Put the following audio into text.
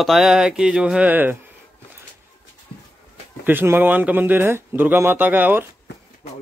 बताया है कि जो है कृष्ण भगवान का मंदिर है, दुर्गा माता का और।